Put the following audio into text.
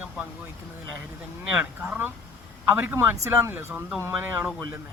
പങ്കുവയ്ക്കുന്നത് ലഹരി തന്നെയാണ്. കാരണം അവർക്ക് മനസ്സിലാകുന്നില്ല സ്വന്തം ഉമ്മനെയാണോ കൊല്ലുന്നത്.